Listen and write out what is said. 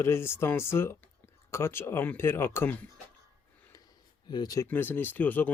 Rezistansı kaç amper akım çekmesini istiyorsak.